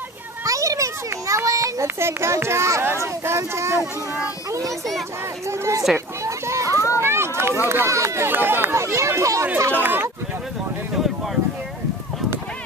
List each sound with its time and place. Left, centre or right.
0.4 s a child's voice: right
4.5 s a child's voice: right
6.2 s children playing: right
7.0 s a sound: right
7.6 s speech: right
8.3 s speech: right
9.6 s speech: right